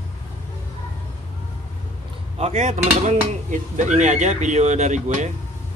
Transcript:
Oke teman-teman, ini aja video dari gue.